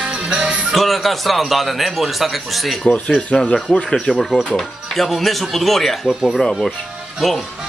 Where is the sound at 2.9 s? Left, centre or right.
Left.